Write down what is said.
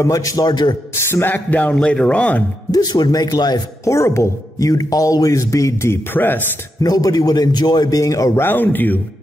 A much larger smackdown later on. This would make life horrible. You'd always be depressed. Nobody would enjoy being around you.